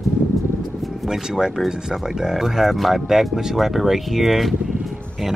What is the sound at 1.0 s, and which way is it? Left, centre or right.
Speech, centre.